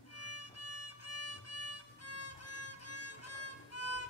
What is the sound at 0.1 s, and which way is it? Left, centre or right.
Music, left.